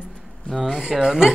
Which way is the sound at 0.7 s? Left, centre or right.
Centre.